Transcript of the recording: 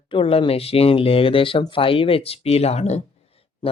മറ്റുള്ള മെഷീനിൽ ഏകദേശം 5 HP-യിലാണ്.